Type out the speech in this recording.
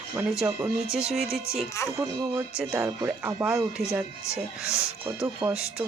মানে যখন নিচে শুয়ে দিচ্ছি একটুক্ষণ ঘুমোচ্ছে, তারপরে আবার উঠে যাচ্ছে, কত কষ্ট।